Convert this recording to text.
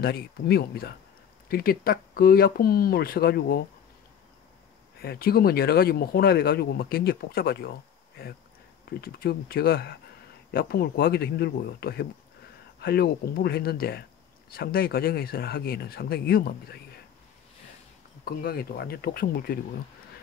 날이 분명히 옵니다. 그렇게 딱 그 약품을 써가지고, 지금은 여러 가지 뭐 혼합해가지고 막 굉장히 복잡하죠. 지금 제가 약품을 구하기도 힘들고요. 또 하려고 공부를 했는데 상당히 가정에서 하기에는 상당히 위험합니다. 이게 건강에도 완전 독성 물질이고요.